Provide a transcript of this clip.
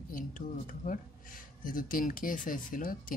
Into root over, যেহেতু 3 KSI ছিল, 3।